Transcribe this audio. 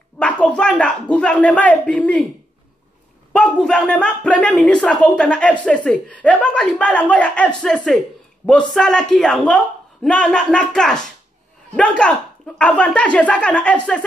Bakovanda, gouvernement ebimi, mpo gouvernement, premier ministre akouta na FCC. Ebongo libala yango ya FCC bosalaki yango na CACH. Donc avantage ezaka na FCC.